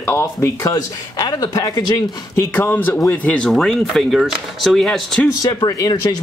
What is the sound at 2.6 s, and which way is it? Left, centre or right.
Speech, left.